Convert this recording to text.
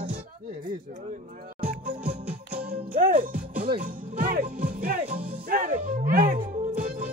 Hey, 6, 7, 8.